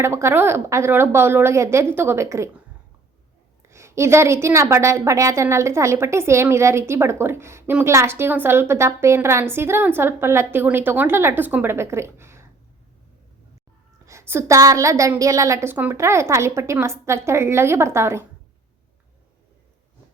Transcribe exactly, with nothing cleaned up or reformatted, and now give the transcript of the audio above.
ಮಾಡ್ಬೇಕಾರು ಅದ್ರೊಳಗೆ ಬೌಲ್ ಒಳಗೆ ಎದ್ದೆದ್ದು ತೊಗೋಬೇಕ್ರಿ. ಇದೇ ರೀತಿ ನಾ ಬಡ ಬಡ್ಯಾತನಲ್ರಿ ತಾಲಿಪಟ್ಟಿ, ಸೇಮ್ ಇದೇ ರೀತಿ ಬಡ್ಕೋರಿ. ನಿಮ್ಗೆ ಲಾಸ್ಟಿಗೆ ಒಂದು ಸ್ವಲ್ಪ ದಪ್ಪ ಏನರ ಅನ್ಸಿದ್ರೆ ಒಂದು ಸ್ವಲ್ಪ ಲತ್ತಿ ಗುಣಿ ತೊಗೊಂಡ್ಲೆ ಲಟ್ಟಿಸ್ಕೊಂಬಿಡ್ಬೇಕ್ರಿ. ಸುತ್ತಾರ್ಲ ದಂಡಿ ಎಲ್ಲ ಲಟ್ಟಿಸ್ಕೊಂಬಿಟ್ರೆ ತಾಲಿಪಟ್ಟಿ ಮಸ್ತಾಗಿ ತೆಳ್ಳಗೆ ಬರ್ತಾವ್ರಿ.